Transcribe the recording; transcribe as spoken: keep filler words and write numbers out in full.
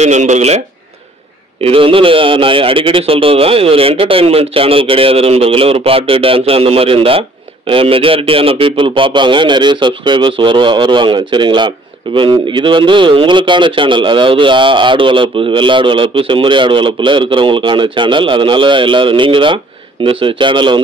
நண்பர்களே, இது வந்து நான் அடிக்கடி சொல்கிறது தான், இது ஒரு என்டர்டைன்மெண்ட் சேனல் கிடையாது நண்பர்களே. ஒரு பாட்டு, டான்ஸு அந்த மாதிரி இருந்தால் மெஜாரிட்டியான பீப்புள் பார்ப்பாங்க, நிறைய சப்ஸ்கிரைபர்ஸ் வருவா வருவாங்க, சரிங்களா? இப்போ இது வந்து உங்களுக்கான சேனல், அதாவது ஆடு வளர்ப்பு, வெள்ளாடு வளர்ப்பு, செம்மறி ஆடு வளர்ப்பில் இருக்கிறவங்களுக்கான சேனல். அதனால் எல்லோரும் நீங்கள் தான் இந்த சேனலை வந்து.